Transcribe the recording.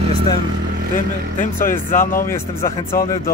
Jestem tym, co jest za mną, jestem zachęcony do